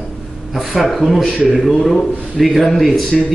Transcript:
a far conoscere loro le grandezze di